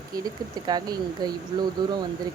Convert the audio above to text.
எடுக்கிறதுக்காக இங்கே இவ்வளோ தூரம் வந்திருக்கேன்.